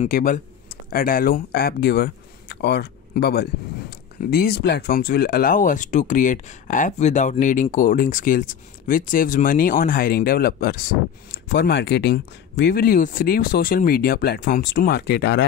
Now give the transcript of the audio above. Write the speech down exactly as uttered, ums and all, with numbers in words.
Thunkable, Adalo, AppGyver, or Bubble. These platforms will allow us to create apps without needing coding skills, which saves money on hiring developers. For marketing, we will use free social media platforms to market our app.